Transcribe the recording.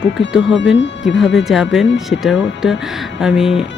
উপকৃত হবেন। কিভাবে যাবেন সেটারও একটা আমি।